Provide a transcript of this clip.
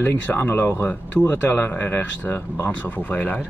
Links de analoge toerenteller en rechts de brandstofhoeveelheid.